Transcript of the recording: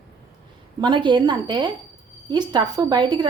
మనకి ఏంటంటే ఈ స్టఫ్ బయటికి.